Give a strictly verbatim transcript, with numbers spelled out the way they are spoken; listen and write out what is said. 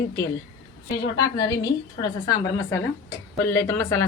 तेल त्याच्यावर टाकणार आहे मी थोडासा सांबार मसाला. पल्ले तर मसाला.